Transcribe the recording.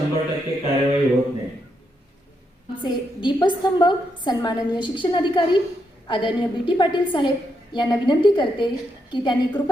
100% कार्यवाही होत नाही. आमचे दीपस्तंभ सन्माननीय शिक्षण अधिकारी आदरणीय BT Patil साहेब यांना विनंती करते की त्यांनी कृपा.